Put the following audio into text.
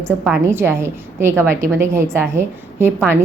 पाणी जे आहे ते एका वाटीमध्ये घ्यायचं आहे. हे पाणी.